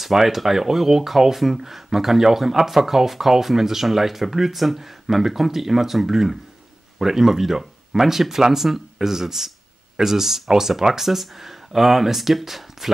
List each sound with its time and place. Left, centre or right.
0.0 s speech: centre
11.1 s speech: centre